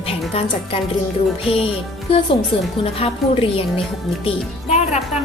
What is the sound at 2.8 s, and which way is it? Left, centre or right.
Speech, left.